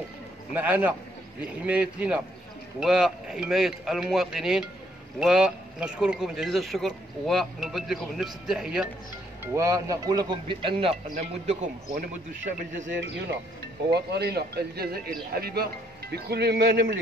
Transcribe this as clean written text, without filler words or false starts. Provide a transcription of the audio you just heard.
معنا لحمايتنا وحماية المواطنين، ونشكركم جزيل الشكر ونبدلكم نفس التحية، ونقول لكم بأن نمدكم ونمد الشعب الجزائري هنا ووطننا الجزائر الحبيبة بكل ما نملك.